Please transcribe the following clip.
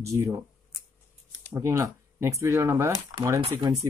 0. ஓகேங்களா? Next video நம்ம modern சீக்வன்சி.